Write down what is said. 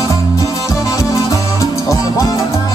José Juan.